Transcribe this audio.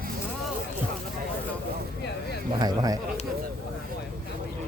บ่ให้บ่ให้